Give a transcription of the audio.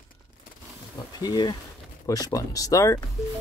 Up here, push button start.